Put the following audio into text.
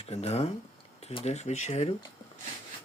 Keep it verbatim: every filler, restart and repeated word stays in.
Да? Ти ждеш вечерю?